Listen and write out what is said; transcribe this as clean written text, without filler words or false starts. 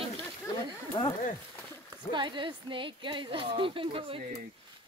Spider, snake, guys. I don't even know what. Snake.